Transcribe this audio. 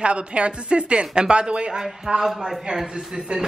Have a parent's assistant. And by the way, I have my parent's assistant.